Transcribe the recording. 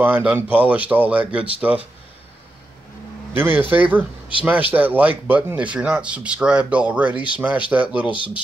Unpolished, all that good stuff. Do me a favor, smash that like button. If you're not subscribed already, smash that little subscribe.